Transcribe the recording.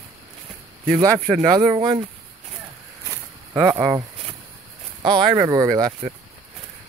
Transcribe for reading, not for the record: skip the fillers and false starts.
You left another one? Yeah. Uh-oh. Oh, I remember where we left it.